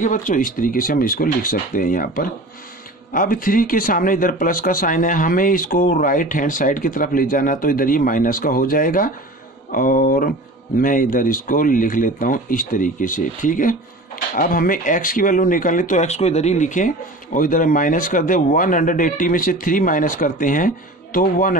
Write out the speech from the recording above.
है बच्चों, इस तरीके से हम इसको लिख सकते हैं यहाँ पर। अब 3 के सामने इधर प्लस का साइन है, हमें इसको right hand side की तरफ ले जाना, तो इधर ये माइनस का हो जाएगा और मैं इधर इसको लिख लेता हूँ इस तरीके से। ठीक है, अब हमें x की वैल्यू निकालनी, तो x को इधर ही लिखें और इधर माइनस कर दे। 180 में से 3 माइनस करते हैं तो 1।